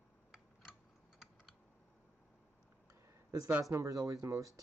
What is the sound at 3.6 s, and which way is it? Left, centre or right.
Speech, right.